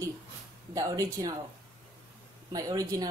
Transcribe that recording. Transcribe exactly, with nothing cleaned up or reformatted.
The original. My original.